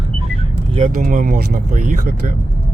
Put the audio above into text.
Я думаю, можна поїхати.